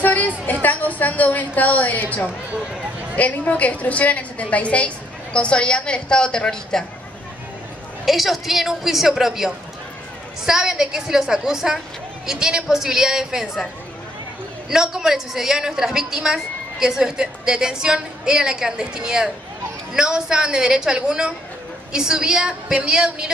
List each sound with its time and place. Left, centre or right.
0.0 s a woman's voice: left; by 6.8 s centre
8.0 s a woman's voice: centre
14.7 s a woman's voice: centre